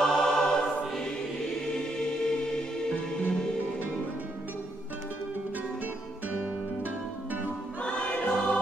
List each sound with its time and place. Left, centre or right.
0.0 s choir: centre
2.9 s music: left
6.2 s music: right
7.8 s choir: centre